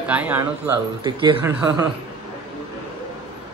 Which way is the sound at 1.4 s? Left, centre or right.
Centre.